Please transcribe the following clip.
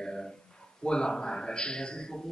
Holnap már versenyezni fogunk.